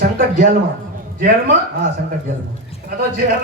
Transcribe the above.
સંકટ જેલમાં. જેલમાં? હા, સંકટ જેલમાં. આ તો જેલ.